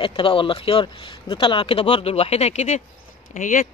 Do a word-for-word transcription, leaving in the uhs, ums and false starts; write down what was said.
قته بقى ولا خيار، دي طالعه كده برضو لوحدها كده اهيت.